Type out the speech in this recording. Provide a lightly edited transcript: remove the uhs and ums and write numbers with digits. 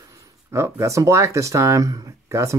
Oh, got some black this time. Got some